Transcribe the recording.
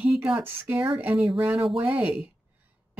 He got scared and he ran away.